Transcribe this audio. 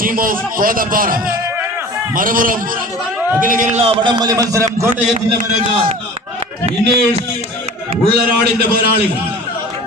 Team of Kothappara. മറുപുറം അഖില കേരള വടംവലി മത്സരം കോട്ടയത്തിന്റെ Marakkar, winners ഉള്ളനാടിന്റെ പോരാളികൾ.